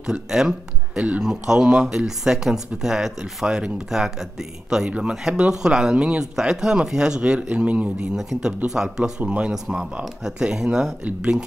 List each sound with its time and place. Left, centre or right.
0.0 s speech: centre
8.2 s speech: centre